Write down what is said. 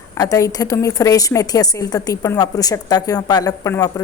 आता इथे तुम्ही फ्रेश मेथी असेल तर ती पण वापरू शकता किंवा पालक पण वापरू.